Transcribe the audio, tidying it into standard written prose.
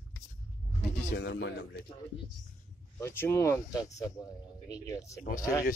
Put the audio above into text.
Веди себя нормально, блядь. Почему он так собой ведет себя? Он себя ведет.